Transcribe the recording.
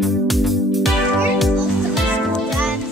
We're close to my school done.